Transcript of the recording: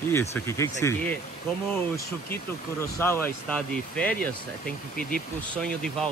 E isso aqui, o que que seria? Aqui, como o Chukito Kurosawa está de férias, tem que pedir pro Sonho de